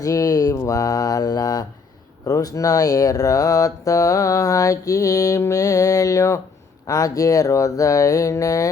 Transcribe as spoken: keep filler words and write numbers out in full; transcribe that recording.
વાલા. કૃષ્ણએ રથ હાંકી મેલ્યો, આગેરો દઈને.